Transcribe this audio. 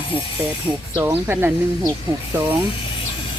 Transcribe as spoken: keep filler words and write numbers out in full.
หกแปดหกสองขนาดหนึ่งหกหกสอง